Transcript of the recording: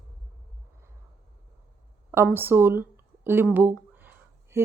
आमसूल, लिंबू हे.